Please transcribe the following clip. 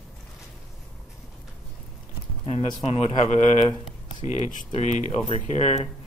And this one would have a CH3 over here.